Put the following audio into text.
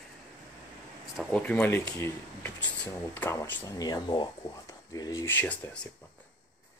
Стъклото има леки дупчици от камъчета, не е нова колата. 2006 е все пак.